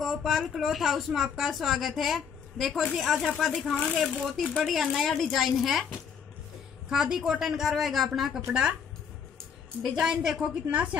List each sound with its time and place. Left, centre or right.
0.0 s speech: centre
9.9 s a woman's voice: centre
10.7 s a woman's voice: right